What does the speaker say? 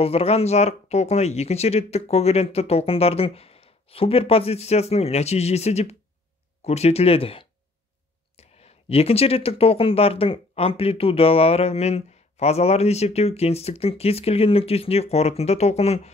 Қоздырған жарық толқыны екінші реттік когерентті толқындардың суперпозициясының нәтижесі деп көрсетіледі. Екінші реттік толқындардың амплитудалары мен фазаларын есептеу кеңістіктің кез келген нүктесінде қорытынды толқынның.